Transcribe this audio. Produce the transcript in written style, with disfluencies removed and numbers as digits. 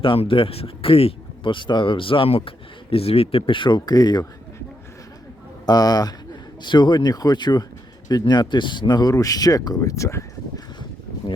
Там, де Кий поставив замок і звідти пішов Київ. А сьогодні хочу піднятися на гору Щековиця.